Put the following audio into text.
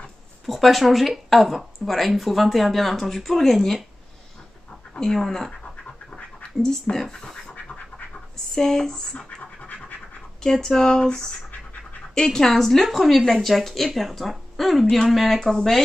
Pour pas changer, à 20. Voilà, il me faut 21 bien entendu pour gagner. Et on a 19, 16, 14 et 15. Le premier blackjack est perdant. On l'oublie, on le met à la corbeille.